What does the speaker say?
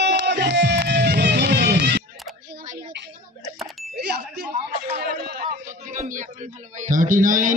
39।